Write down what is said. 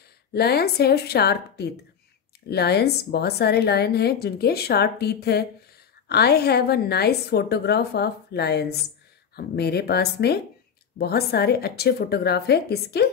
Lions have sharp teeth. Lions, बहुत सारे lion हैं जिनके शार्प टीथ है। I have a nice photograph of lions. मेरे पास में बहुत सारे अच्छे फोटोग्राफ है किसके?